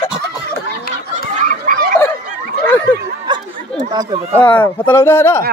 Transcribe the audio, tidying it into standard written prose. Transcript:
Phatalou na na.